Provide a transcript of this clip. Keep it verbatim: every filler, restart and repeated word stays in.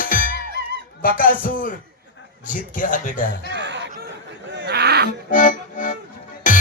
बकासूर जीत के आ बेटा.